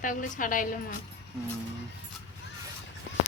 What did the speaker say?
পাতাগুলো ছাড়াইলো মা।